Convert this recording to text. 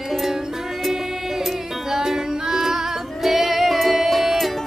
Memories are not.